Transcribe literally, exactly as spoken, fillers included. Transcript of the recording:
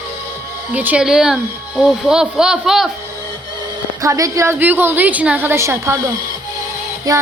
Geçelim. Of of of of. Tablet biraz büyük olduğu için arkadaşlar, pardon.